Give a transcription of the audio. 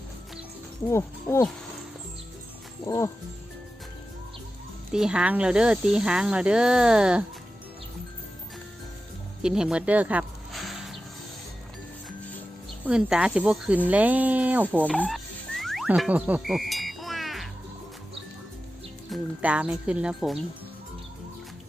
โอ้โอ้ โอ้ ตีหางแล้วเด้อตีหางแล้วเด้อ กินให้หมดเด้อครับ มื่นตาสิบ่ขึ้นแล้วผม ลืมตาไม่ขึ้นแล้วผม